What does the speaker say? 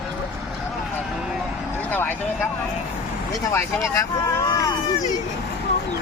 นี่ถวายใช่ไหมครับ นี่ถวายใช่ไหมครับ